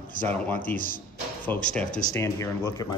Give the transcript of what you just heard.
Because I don't want these folks to have to stand here and look at my